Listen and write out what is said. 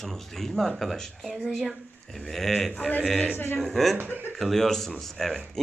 Değil mi arkadaşlar? Evet hocam. Evet, evet. Hocam. Hı hı. Kılıyorsunuz. Evet.